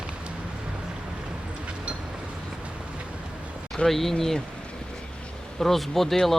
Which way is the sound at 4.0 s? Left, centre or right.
Centre.